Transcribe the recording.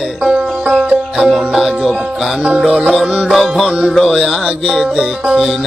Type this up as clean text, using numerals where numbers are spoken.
এমন আজব কাণ্ড লন্ড ভণ্ড আগে দেখি।